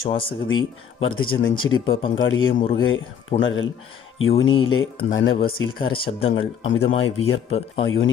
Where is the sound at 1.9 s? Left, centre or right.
Centre.